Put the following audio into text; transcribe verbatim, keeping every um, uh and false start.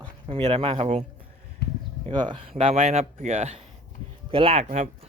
ไม่มีอะไรมากครับผม นี่ก็ดามไว้นะครับเผื่อ เผื่อลากนะครับ